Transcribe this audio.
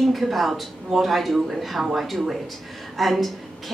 Think about what I do and how I do it. And